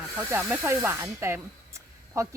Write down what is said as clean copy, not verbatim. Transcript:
เขาจะไม่ค่อยหวานแต่ พอ